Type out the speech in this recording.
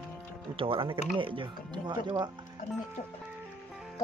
Coba ane kene jo. Coba, coba. Kene, Cok.